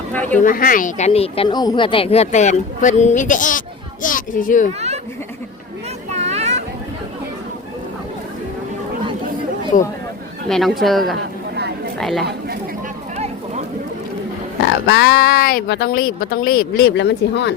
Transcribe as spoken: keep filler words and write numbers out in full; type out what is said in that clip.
ที่มาให้กันอีกกันอุ้มเพื่อแตกเพื่อแตนเพิ่นมีแต่แอะแอะซื่อๆ โอ้ แม่น้องเชอร์กะ ไปละ สบายบ่ต้องรีบบ่ต้องรีบรีบแล้วมันสิฮ้อน